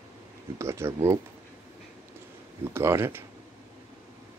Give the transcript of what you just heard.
You got that rope? You got it?